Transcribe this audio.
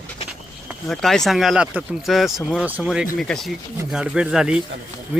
आता काय सांगाल, आता तुमचं समोरासमोर एकमेकाशी गाठभेट झाली, तुम्ही.